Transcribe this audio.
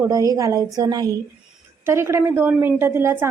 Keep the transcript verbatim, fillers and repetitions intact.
थोडंही घालायचं नाही. तर इकडे मी दोन मिनटं तिला चांगलं.